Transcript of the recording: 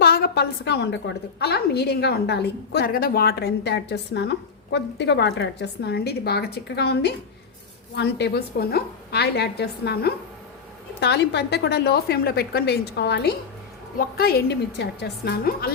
బాగా పలుసుగా ఉండకూడదు, అలా మీడియంగా ఉండాలి. కుదరదు కదా. వాటర్ ఎంత యాడ్ చేస్తున్నాను, కొద్దిగా వాటర్ యాడ్ చేస్తున్నానండి. ఇది బాగా చిక్కగా ఉంది. 1 table spoon oil add చేస్తున్నాను. తాలింపు అంతా కూడా లో ఫ్లేమ్లో పెట్టుకొని వేయించుకోవాలి. ఒక్క ఎండుమిర్చి యాడ్ చేస్తున్నాను.